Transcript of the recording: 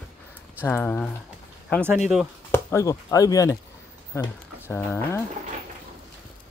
자, 강산이도, 아이고, 아유, 미안해. 자.